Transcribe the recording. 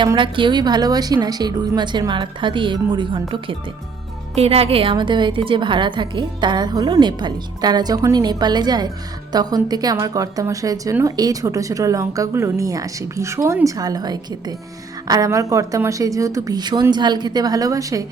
আমরা কেউই ভালোবাসি না সেই রুই মাছের মাথা দিয়ে মুড়িঘণ্ট খেতে। এর আগে আমাদের বাড়িতে যে ভাড়া থাকে তারা হলো নেপালি। তারা যখনই নেপালে যায় তখন থেকে আমার কর্তামশাইয়ের জন্য এই ছোট ছোট লঙ্কাগুলো নিয়ে আসে। ভীষণ ঝাল হয় খেতে। আর আমার কর্তামশাই যেহেতু ভীষণ ঝাল খেতে ভালোবাসে,